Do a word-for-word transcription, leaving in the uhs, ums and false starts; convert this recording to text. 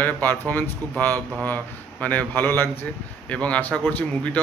Performance খুব মানে ভালো লাগছে এবং আশা করছি মুভিটাও।